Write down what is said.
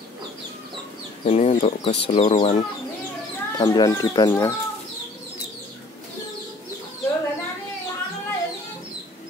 Ini untuk keseluruhan tampilan depannya.